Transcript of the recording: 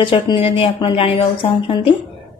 ଚଟଣି ଯଦି ଆପଣ ଜାଣିବାକୁ ଚାହୁଁଛନ୍ତି।